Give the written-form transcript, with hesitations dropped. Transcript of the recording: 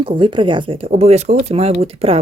Ви пров'язуєте. Обов'язково це має бути права.